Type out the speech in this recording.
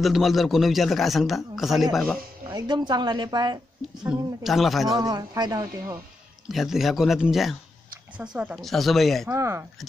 तुम्हाला जर कोणी विचारतं काय सांगता, कसा लेप आहे बा? एकदम चांगला लेप आहे, सांगेन ना ते. चांगला फायदा हो, फायदा होते हो. ह्या कोणा तुमच्या? सासू आता. सासूबाई आहेत. हां.